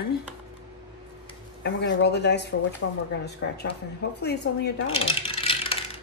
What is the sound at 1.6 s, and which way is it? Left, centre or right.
A woman's voice, left.